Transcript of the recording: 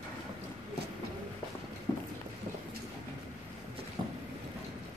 (no speech)